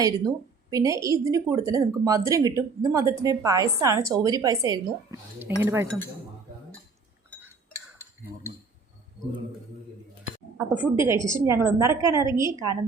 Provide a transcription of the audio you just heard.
ആയിരുന്നു. പിന്നെ ഇതിന്റെ കൂടെ തന്നെ നമുക്ക് മധുരം കിട്ടും. ഇന്ന് മധുരത്തിന് പായസമാണ്, ചൊവ്വരി പായസമായിരുന്നു. എങ്ങനെ പായസം? അപ്പോൾ ഫുഡ് കഴിച്ച ശേഷം ഞങ്ങൾ നടക്കാനിറങ്ങി. കാരണം